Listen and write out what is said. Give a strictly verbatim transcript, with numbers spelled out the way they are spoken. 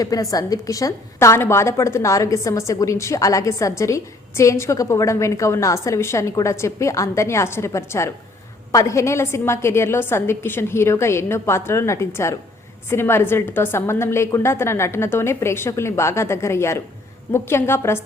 చెప్పిన సందీప్ కిషన్ తాను బాధపడుతున్న ఆరోగ్య సమస్య గురించి, అలాగే సర్జరీ చేయించుకోకపోవడం వెనుక ఉన్న అసలు విషయాన్ని కూడా చెప్పి అందరినీ ఆశ్చర్యపరిచారు. పదిహేనేళ్ల సినిమా కెరియర్లో సందీప్ కిషన్ హీరోగా ఎన్నో పాత్రలు నటించారు. సినిమా రిజల్ట్తో సంబంధం లేకుండా తన నటనతోనే ప్రేక్షకుల్ని బాగా దగ్గరయ్యారు. ముఖ్యంగా ప్రస్తుతం.